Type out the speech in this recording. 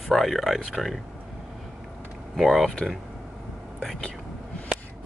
Fry your ice cream more often. Thank you.